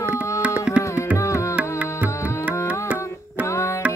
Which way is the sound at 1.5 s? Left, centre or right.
Centre.